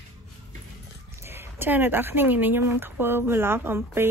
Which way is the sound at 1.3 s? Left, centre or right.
Centre.